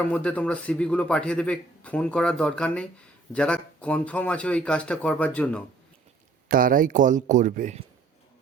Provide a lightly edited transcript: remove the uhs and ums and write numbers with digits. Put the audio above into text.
মধ্যে তোমরা সিভিগুলো পাঠিয়ে দেবে, ফোন করার দরকার নেই। যারা কনফার্ম আছে এই কাজটা করবার জন্য, তারাই কল করবে।